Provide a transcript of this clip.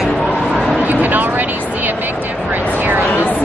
You can already see a big difference here on this.